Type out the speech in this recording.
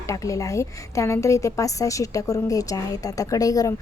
टाकलेलं आहे. त्यानंतर इथे 5-6 शिट्ट्या करून घ्यायच्या आहेत. आता कढई गरम.